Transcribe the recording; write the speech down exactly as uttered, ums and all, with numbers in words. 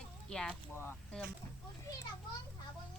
เกียร์ บ่ เติม พี่ดับเบิ้งขาเบิ้ง